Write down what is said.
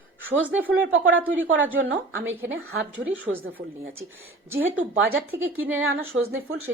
সজনে ফুলের পকোড়া তৈরি করার জন্য আমি এখানে হাফ ঝুড়ি সজনে ফুল নিয়েছি। যেহেতু বাজার থেকে কিনে আনা সজনে ফুল,